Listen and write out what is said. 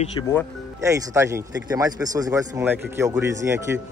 Gente boa. E é isso, tá, gente? Tem que ter mais pessoas igual esse moleque aqui, ó, o gurizinho aqui.